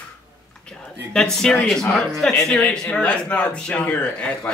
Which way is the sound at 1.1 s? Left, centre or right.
Centre.